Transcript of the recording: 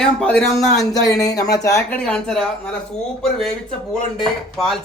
11:05 നമ്മളെ ചായക്കടി കാണിച്ചരാ. നല്ല സൂപ്പർ വേവിച്ച പൂളുണ്ട്, പാൽ.